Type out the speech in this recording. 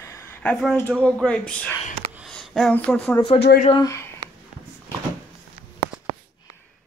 I finished the whole grapes. And for the refrigerator.